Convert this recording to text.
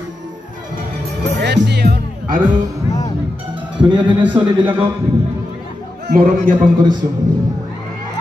আৰু ধুনীয়া ধুনীয়া ছোৱালীবিলাকক মৰম জ্ঞাপন কৰিছোঁ।